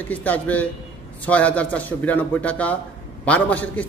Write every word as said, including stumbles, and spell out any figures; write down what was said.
কিস্তি আসবে ছয় হাজার চারশো বিরানব্বই টাকা, বারো মাসের কিস্তি।